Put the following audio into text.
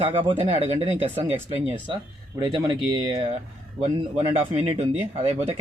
కాకపోతేనే అడగండి, నేను ఖచ్చితంగా ఎక్స్ప్లెయిన్ చేస్తాను. ఇప్పుడైతే మనకి 1.5 మినిట్ ఉంది, అదైపోతే.